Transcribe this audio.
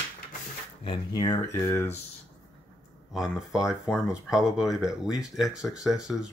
And here is on the 5 formulas, probability of at least X successes,